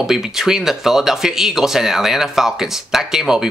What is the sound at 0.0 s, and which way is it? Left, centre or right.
Speech, centre.